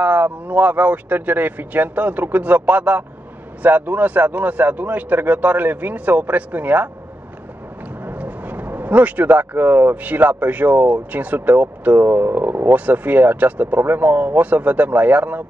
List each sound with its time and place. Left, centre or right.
0.0 s speech: right
8.0 s speech: right